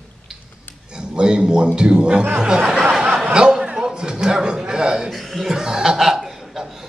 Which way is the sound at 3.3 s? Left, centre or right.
Right.